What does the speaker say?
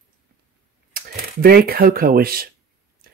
Very cocoa-ish.